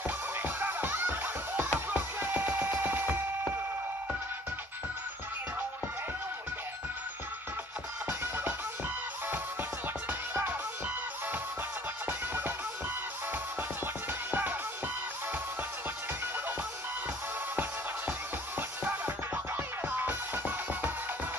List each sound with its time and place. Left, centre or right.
0.0 s music: right
10.0 s music: right
12.1 s music: right
14.3 s music: right
18.9 s music: right